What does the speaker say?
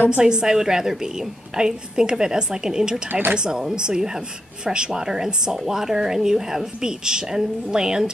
No place I would rather be. I think of it as like an intertidal zone. So you have fresh water and salt water, and you have beach and land.